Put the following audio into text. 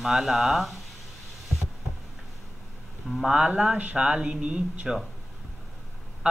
माला शालिनी च।